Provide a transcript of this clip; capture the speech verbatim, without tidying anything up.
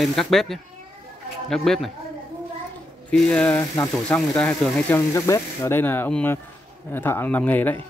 Lên các bếp nhé, các bếp này. Khi làm chổi xong người ta thường hay treo lên các bếp. Và đây là ông thợ làm nghề đấy.